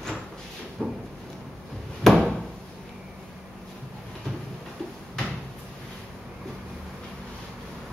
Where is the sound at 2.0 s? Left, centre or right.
Centre.